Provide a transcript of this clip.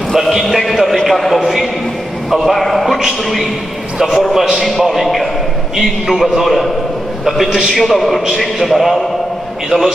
L'arquitecte Ricard Bofill el va construir de forma simbòlica i innovadora, a petició del Consell General i de les